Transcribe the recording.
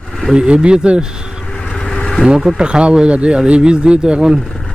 ওই এবিএসের মোটরটা খারাপ হয়ে গেছে, আর এবিএস দিয়ে তো এখন।